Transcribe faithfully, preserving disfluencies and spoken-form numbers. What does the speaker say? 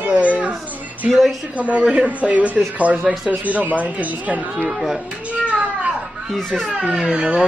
He likes to come over here and play with his cars next to us. We don't mind because he's kind of cute, but he's just being a little